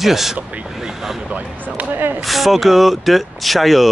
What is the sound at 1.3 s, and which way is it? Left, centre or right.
Speech, right.